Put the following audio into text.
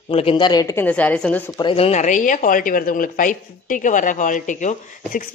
உங்களுக்கு இந்த ரேட்டுக்கு இந்த சாரீஸ் வந்து சூப்பராக. இதில் நிறைய குவாலிட்டி வருது உங்களுக்கு. 550க்கு வர குவாலிட்டிக்கும் 6.